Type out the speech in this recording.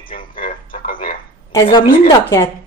Csak azért. Ez a mind a kettő.